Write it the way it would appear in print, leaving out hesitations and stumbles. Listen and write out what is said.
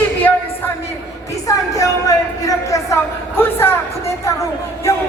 12월 3일 비상계엄을 일으켜서 군사 쿠데타로.